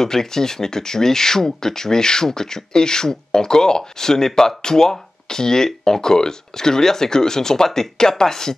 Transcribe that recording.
Objectifs, mais que tu échoues, que tu échoues, que tu échoues encore, ce n'est pas toi qui est en cause. Ce que je veux dire, c'est que ce ne sont pas tes capacités.